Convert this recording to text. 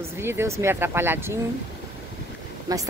Os vídeos meio atrapalhadinho, mas